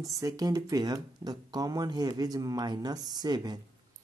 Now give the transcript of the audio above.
Second pair, the common here is minus 7.